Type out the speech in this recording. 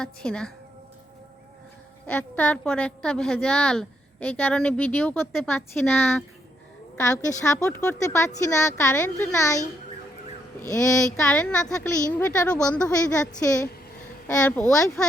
পাচ্ছি না, একটার পর একটা ভেজাল, এই কারণে ভিডিও করতে পারছি না, কাউকে সাপোর্ট করতে পারছি না। কারেন্ট নাই, এই কারেন্ট না থাকলে ইনভার্টারও বন্ধ হয়ে যাচ্ছে, ওয়াইফাই।